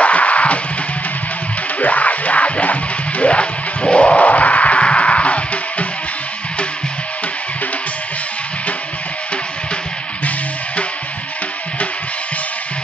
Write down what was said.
(no speech)